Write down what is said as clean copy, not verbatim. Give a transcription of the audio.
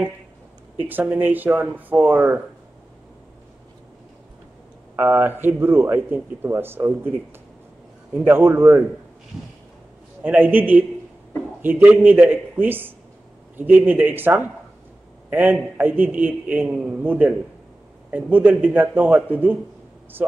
Examination for Hebrew, I think it was, or Greek, in the whole world. And I did it. He gave me the quiz, he gave me the exam, and I did it in Moodle. And Moodle did not know what to do. So